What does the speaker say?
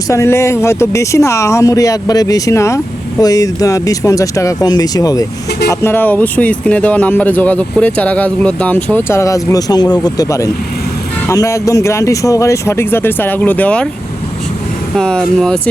নিলে হয়তো বেশি না, আহামরি একবারে বেশি না, ওই 20-50 টাকা কম বেশি হবে। আপনারা অবশ্যই স্ক্রিনে দেওয়া নাম্বারে যোগাযোগ করে চারা গাছগুলোর দাম সহ চারা গাছগুলো সংগ্রহ করতে পারেন। আমরা একদম গ্যারান্টি সহকারে সঠিক জাতের চারাগুলো দেওয়ার।